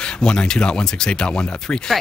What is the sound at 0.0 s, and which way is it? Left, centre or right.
Speech, centre.